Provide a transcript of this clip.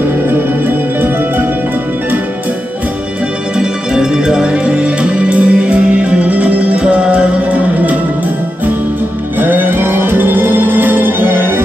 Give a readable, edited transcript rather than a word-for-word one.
Ne dirai.